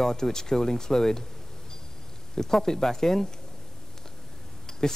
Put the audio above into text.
To its cooling fluid. We pop it back in.